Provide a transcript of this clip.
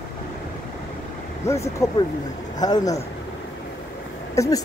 Where's the Copper River? I don't know. It's